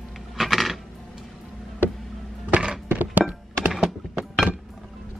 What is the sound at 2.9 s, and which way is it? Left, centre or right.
Thunk, right.